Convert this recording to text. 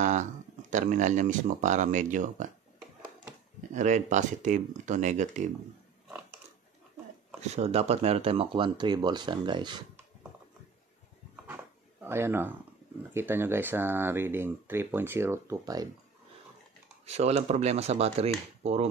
terminal niya mismo para medyo red positive to negative. So dapat meron tayong makuha 3 volts yan guys. Ayan o, nakita nyo guys sa reading 3.025. So walang problema sa battery, puro